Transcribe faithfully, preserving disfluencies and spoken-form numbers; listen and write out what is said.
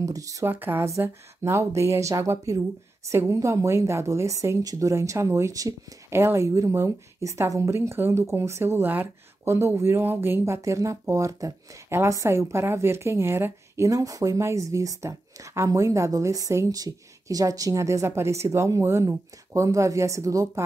De sua casa, na aldeia Jaguapiru. Segundo a mãe da adolescente, durante a noite, ela e o irmão estavam brincando com o celular quando ouviram alguém bater na porta. Ela saiu para ver quem era e não foi mais vista. A mãe da adolescente, que já tinha desaparecido há um ano, quando havia sido dopada,